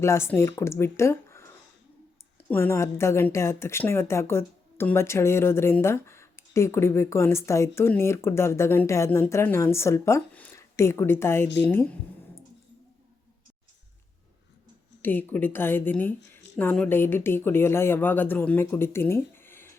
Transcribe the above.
Glass ನೀರು ಕುಡಿದ್ಬಿಟ್ಟು ಒಂದು ಅರ್ಧ ಗಂಟೆ ಆದ ತಕ್ಷಣ, ಇವತ್ತು ಯಾಕೋ ತುಂಬ ಚಳಿ ಇರೋದ್ರಿಂದ ಟೀ ಕುಡಿಬೇಕು ಅನ್ನಿಸ್ತಾ ಇತ್ತು. ನೀರು ಕುಡ್ದು ಅರ್ಧ ಗಂಟೆ ಆದ ನಂತರ ನಾನು ಸ್ವಲ್ಪ ಟೀ ಕುಡಿತಾ ಇದ್ದೀನಿ. ಟೀ ಕುಡಿತಾ ಇದ್ದೀನಿ. ನಾನು ಡೈಲಿ ಟೀ ಕುಡಿಯೋಲ್ಲ, ಯಾವಾಗಾದರೂ ಒಮ್ಮೆ ಕುಡಿತೀನಿ.